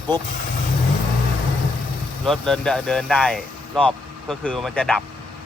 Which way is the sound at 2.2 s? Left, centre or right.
Centre.